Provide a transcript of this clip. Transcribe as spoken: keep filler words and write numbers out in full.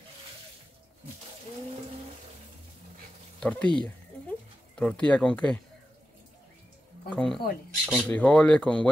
Tortilla. Uh-huh. ¿Tortilla con qué? Con, con frijoles. Con frijoles, con huevo.